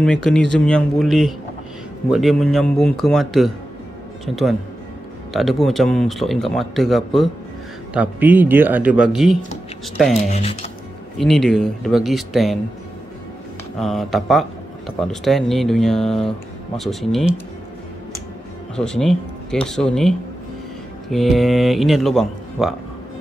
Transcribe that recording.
Mekanisme yang boleh buat dia menyambung ke mata. Macam tu kan. Tak ada pun macam slot in kat mata ke apa. Tapi dia ada bagi stand. Ini dia, dia bagi stand. Tapak untuk stand. Ni dia punya masuk sini. Masuk sini. Okay, so ni. Okay, ini ada lubang. Nampak?